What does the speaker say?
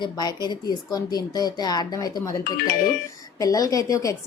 Bike అయితే తీసుకొని దీంతో అయితే ఆడడం అయితే మొదలుపెట్టాడు. పిల్లలకైతే ఒక